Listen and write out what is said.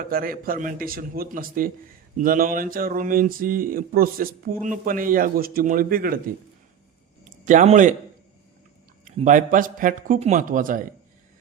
प्रकारे फर्मेंटेशन होत नसते. जनावरांच्या रुमेनची प्रोसेस पूर्णपणे या गोष्टीमुळे बिघडते. त्यामुळे बायपास फॅट खूप महत्त्वाचा आहे.